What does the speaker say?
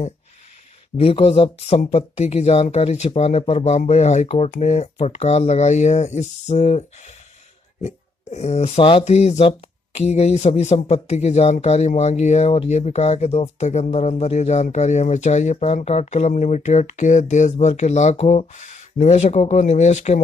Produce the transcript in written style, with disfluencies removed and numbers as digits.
B को जब्त संपत्ति की जानकारी छिपाने पर बॉम्बे हाई कोर्ट ने फटकार लगाई है। इस साथ ही जब्त की गई सभी संपत्ति की जानकारी मांगी है और ये भी कहा कि 2 हफ्ते के अंदर अंदर ये जानकारी हमें चाहिए। Pan card club limited के देश भर के लाखों निवेशकों को निवेश के।